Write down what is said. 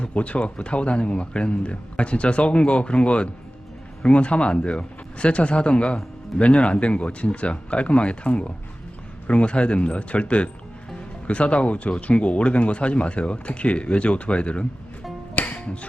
고쳐갖고 타고 다니고 막 그랬는데요. 아, 진짜 썩은 거 그런 건 사면 안 돼요. 새 차 사던가 몇 년 안 된 거 진짜 깔끔하게 탄 거 그런 거 사야 됩니다. 절대 그 싸다고 저 중고 오래된 거 사지 마세요. 특히 외제 오토바이들은.